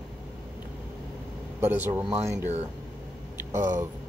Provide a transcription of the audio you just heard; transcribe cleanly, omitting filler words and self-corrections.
But as a reminder of